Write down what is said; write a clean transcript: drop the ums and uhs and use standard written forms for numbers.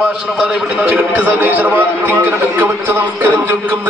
തല പിടിച്ചു കെട്ടി സകലേശ്വരവാദത്തിങ്കലടുക്ക വെച്ച് നമസ്കരിച്ചും.